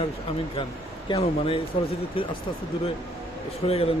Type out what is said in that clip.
আমিন খান কেন মানে চলচ্চিত্র থেকে আস্তে আস্তে দূরে সরে গেলেন?